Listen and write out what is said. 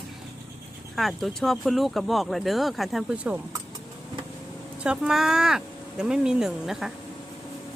ค่ะตัวชอบคุณลูกก็บอกละเด้อค่ะท่านผู้ชม ชอบมากแต่ไม่มีหนึ่งนะคะ